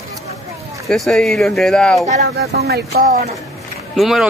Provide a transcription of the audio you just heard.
Ese hilo enredado. Está lo que con el cono. Número.